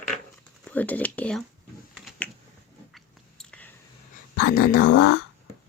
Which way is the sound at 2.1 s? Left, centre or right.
Centre.